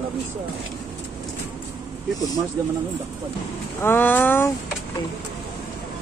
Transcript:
People mas di man ang dakpan. Ah, okay.